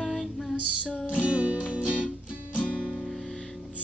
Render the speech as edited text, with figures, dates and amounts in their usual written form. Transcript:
My soul.